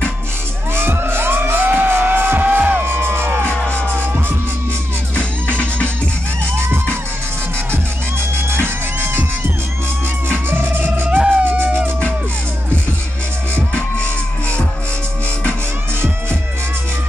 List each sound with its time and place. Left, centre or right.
0.7 s music: right
2.8 s music: right
3.4 s music: left
5.1 s music: left
8.6 s music: right
10.5 s music: right
11.1 s music: right
11.4 s music: right
13.6 s music: left